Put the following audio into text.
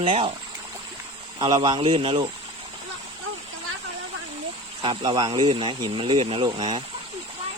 แล้ว เอาระวังลื่นนะลูก แต่ว่าเขาระวังนิด ครับ ระวังลื่นนะ หินมันลื่นนะลูกนะ ไว้